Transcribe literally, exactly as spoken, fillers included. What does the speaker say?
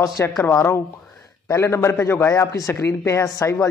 Check करवा रहा हूँ। पहले नंबर पे जो गाय आपकी स्क्रीन पे है, साहिवाल।